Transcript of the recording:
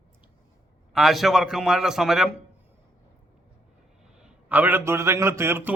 ആശാവർക്കർമാരുടെ സമരം, അവരുടെ ദുരിതങ്ങൾ തീർത്തു.